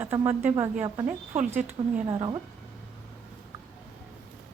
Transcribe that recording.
आता मध्यभागी आपण एक फूल चिटकून घेणार आहोत.